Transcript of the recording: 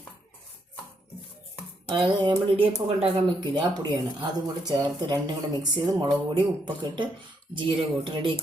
അതായത് നമ്മൾ ഇടിയപ്പമൊക്കെ ഉണ്ടാക്കാൻ വെക്കില്ല, ആ പൊടിയാണ്. അതും കൂടെ ചേർത്ത് രണ്ടും കൂടെ മിക്സ് ചെയ്ത് മുളക് പൊടി ഉപ്പൊക്കെ ഇട്ട് ജീരകം ഇട്ട് റെഡി.